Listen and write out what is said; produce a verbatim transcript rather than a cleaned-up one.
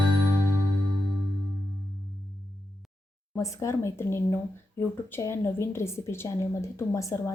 नमस्कार मैत्रिणींनो, यूट्यूबच्या या नवीन रेसिपी चॅनलमध्ये तुम्हा सर्वांचं.